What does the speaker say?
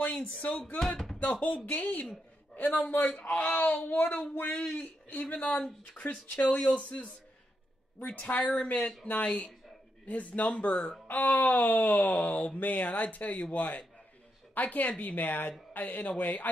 Playing so good the whole game. And I'm like, oh, what a way. Even on Chris Chelios's retirement night, his number. Oh, man, I tell you what. I can't be mad in a way.